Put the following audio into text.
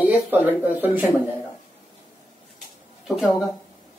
ये solvent solution बन जाएगा। तो क्या होगा?